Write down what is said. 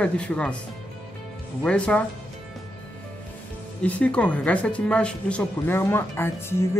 La différence. Vous voyez ça? Ici, quand on regarde cette image, nous sommes premièrement attirés.